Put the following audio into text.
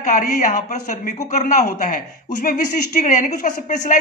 कार्य यहाँ पर श्रमिक को करना होता है, उसमें विशिष्टीकरण यानी कि उसका स्पेशलाइज।